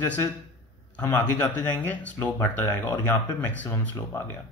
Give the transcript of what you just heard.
जैसे हम आगे जाते जाएंगे स्लोप बढ़ता जाएगा और यहाँ पे मैक्सिमम स्लोप आ गया।